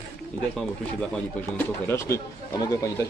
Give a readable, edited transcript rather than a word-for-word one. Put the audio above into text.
I też mam oczywiście dla pani podziękowe reszty. A mogę pani dać.